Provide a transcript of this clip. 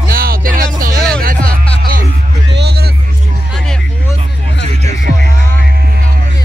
Não, tem nada disso não, galera, nada disso não. Ó, o Douglas tá nervoso, quer chorar, tá.